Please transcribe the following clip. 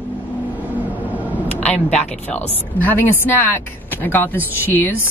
I'm back at Philz. I'm having a snack. I got this cheese.